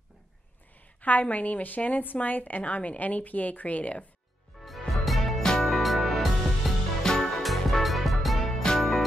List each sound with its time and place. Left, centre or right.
1.0 s a woman's voice: left
4.6 s music: centre
5.4 s music: centre
5.7 s music: centre
7.0 s music: centre
7.4 s music: centre